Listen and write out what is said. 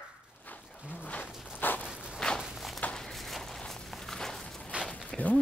Come